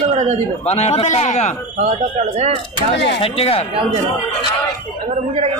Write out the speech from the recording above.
বানায় টকটা লাগা। 60 টাকা।